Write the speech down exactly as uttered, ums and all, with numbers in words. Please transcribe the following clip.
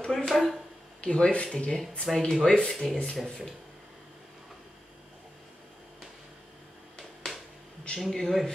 Pulver, gehäufte, gell? Zwei gehäufte Esslöffel. Und schön gehäuft.